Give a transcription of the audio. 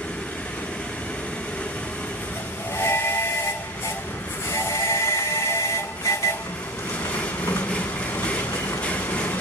(no speech)